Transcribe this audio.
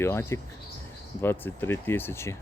Азіатік 23 тисячі.